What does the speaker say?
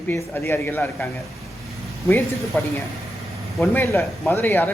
IPS அதிகாரிகள்லாம் இருக்காங்க. முயற்சித்து படிங்க. உண்மையில் மதுரை.